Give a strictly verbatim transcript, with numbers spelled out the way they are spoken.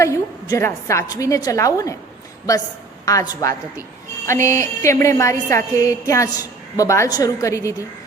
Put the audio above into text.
કહ્યું, જરા સાચવીને ચલાવો ને. બસ આ જ વાત હતી અને તેમણે મારી સાથે ત્યાં જ બબાલ શરૂ કરી દીધી.